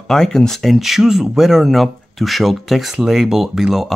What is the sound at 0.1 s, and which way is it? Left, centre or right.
Speech, centre.